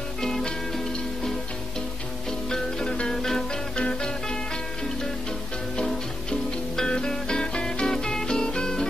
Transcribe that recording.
(no speech)